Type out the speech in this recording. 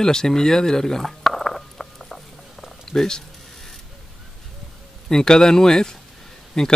La semilla de la argana. ¿Veis? En cada nuez, en